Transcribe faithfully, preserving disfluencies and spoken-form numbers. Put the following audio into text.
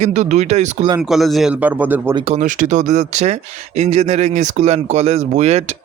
কিন্তু দুইটা school and কলেজে হেল্পার পদের পরীক্ষা অনুষ্ঠিত হতে যাচ্ছে। Engineering school and college BUET.